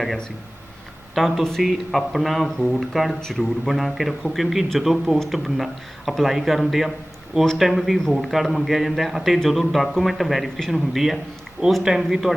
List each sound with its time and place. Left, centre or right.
1.1 s a man's voice: centre